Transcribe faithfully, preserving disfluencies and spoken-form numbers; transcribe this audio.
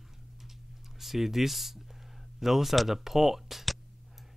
See this, those are the port.